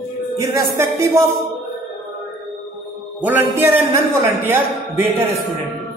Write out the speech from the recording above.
Irrespective of volunteer and non-volunteer, better student.